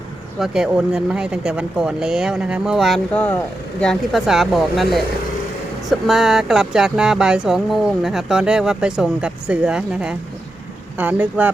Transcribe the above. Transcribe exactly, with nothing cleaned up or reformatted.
ว่าแกโอนเงินมาให้ตั้งแต่วันก่อนแล้วนะคะ เมื่อวานก็อย่างที่ภาษาบอกนั่นแหละ มากลับจากนาบ่ายสองโมงนะคะ ตอนแรกว่าไปส่งกับเสือนะคะ อ่านึกว่า